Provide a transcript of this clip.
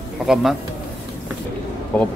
잠깐만. 먹어볼게.